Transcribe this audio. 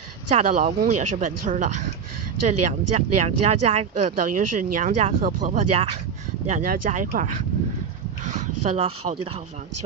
嫁的老公也是本村的，这两家等于是娘家和婆婆家两家加一块儿，分了好几套房，七。